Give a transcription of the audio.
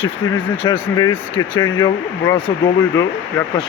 Çiftliğimizin içerisindeyiz. Geçen yıl burası doluydu. Yaklaşık